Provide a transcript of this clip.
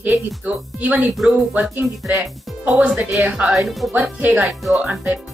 ಹೇಗಿತ್ತು, ಈವನ್ ಇಬ್ರು ವರ್ಕಿಂಗ್ ಇದ್ರೆ how was the day, work ಹೇಗಾಯ್ತು ಅಂತ.